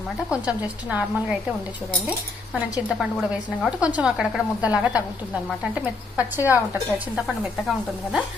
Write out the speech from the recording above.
అనమాట. కొంచెం జస్ట్ నార్మల్గా అయితే ఉంది చూడండి. మనం చింతపండు కూడా వేసినాం కాబట్టి కొంచెం అక్కడక్కడ ముద్దలాగా తగ్గుతుంది అనమాట. అంటే పచ్చిగా ఉంటుంది కదా, చింతపండు మెత్తగా ఉంటుంది కదా.